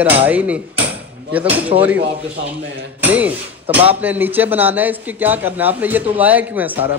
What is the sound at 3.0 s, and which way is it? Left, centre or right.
Speech, centre.